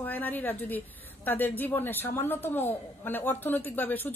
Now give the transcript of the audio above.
নারীরা যদি তাদের জীবনে সামান্যতম মানে অর্থনৈতিকভাবে সুযোগ।